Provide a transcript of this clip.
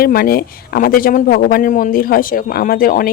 মানে আমাদের যেমন ভগবানের মন্দির হয়, সেরকম আমাদের অনেক।